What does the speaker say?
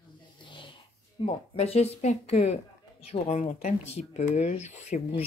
Bon, ben j'espère que je vous remonte un petit peu, je vous fais bouger.